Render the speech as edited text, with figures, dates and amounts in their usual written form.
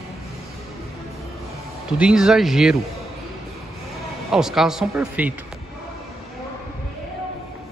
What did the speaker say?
Tudo em exagero. Ó, os carros são perfeitos.